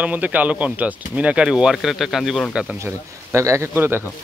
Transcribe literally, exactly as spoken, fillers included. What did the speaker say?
মধ্যে কালো কন্ট্রাস্ট মিনাকারি ওয়ার্কের একটা কাঞ্জিভরম কাতান শাড়ি। দেখো, এক এক করে দেখো।